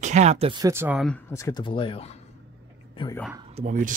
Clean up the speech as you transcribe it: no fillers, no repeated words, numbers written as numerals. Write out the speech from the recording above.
Cap that fits on. Let's get the Vallejo. Here we go. The one we just